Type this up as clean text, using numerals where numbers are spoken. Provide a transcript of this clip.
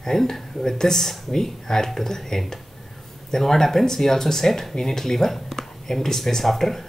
And with this we add to the end. Then what happens? We also said we need to leave a empty space after.